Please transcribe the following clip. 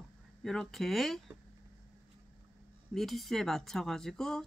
이렇게 미리수에 맞춰가지고.